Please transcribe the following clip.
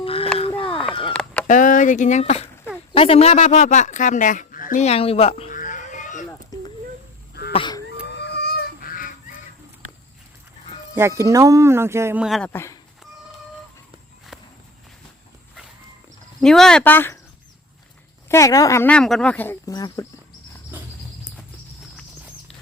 เออ อยากกินหยังปะ ไปแต่เมือปะพ่อปะ ค่ำแด่ มีหยังอีกบ่ ปะ อยากกินนม น้องเชยเมือละปะ นี่เว้ยปะ แขกแล้วอาบน้ำก่อนบ่ แขกมาพุ้น